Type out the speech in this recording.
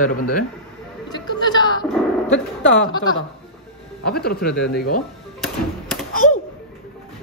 여러분들. 이제 끝내자. 됐다. 잡았다. 앞에 떨어뜨려야 되는데 이거. 아우!